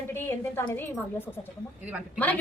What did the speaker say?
Quantity ఎంతెంత అనేది మా వ్యూవర్స్ ఒకసారి చెప్పమ్మా. ఇది 150. మన.